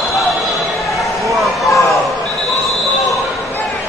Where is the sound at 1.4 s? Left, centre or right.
Centre.